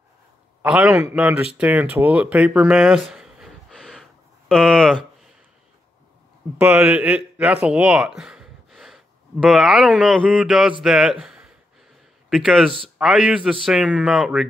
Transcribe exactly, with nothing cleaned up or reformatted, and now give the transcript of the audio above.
I don't understand toilet paper math. Uh, but it, it that's a lot. But I don't know who does that, because I use the same amount regardless.